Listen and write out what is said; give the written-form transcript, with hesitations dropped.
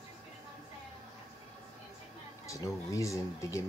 There's no reason to get